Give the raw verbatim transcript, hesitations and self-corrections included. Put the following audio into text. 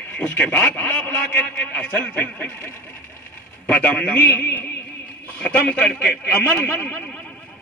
उसके बाद बुला बुला के असल में बदअमनी खत्म करके अमन।